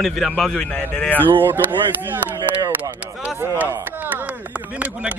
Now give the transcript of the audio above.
Vile ambavyo inaendelea. Utoboe siri leo bwana. Toboa. Mimi kuna.